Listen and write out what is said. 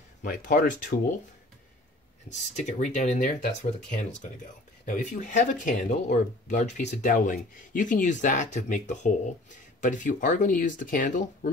My potter's tool and stick it right down in there. That's where the candle's going to go. Now, if you have a candle or a large piece of doweling, you can use that to make the hole. But if you are going to use the candle,